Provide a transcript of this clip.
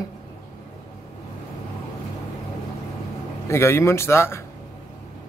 There you go, you munch that.